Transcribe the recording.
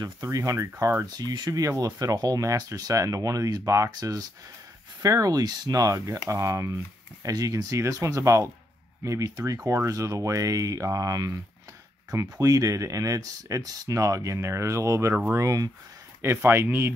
Of 300 cards, so you should be able to fit a whole master set into one of these boxes fairly snug. As you can see, this one's about maybe 3/4 of the way completed, and it's snug in there. There's a little bit of room if I need.